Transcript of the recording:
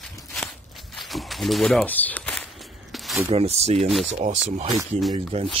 Wonder what else we're going to see in this awesome hiking adventure.